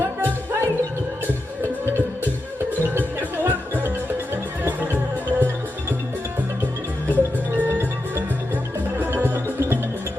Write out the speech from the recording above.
คนหนึ่งเฮ้ย อยากบอกว่า